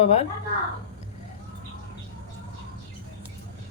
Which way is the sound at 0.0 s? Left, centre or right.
Left.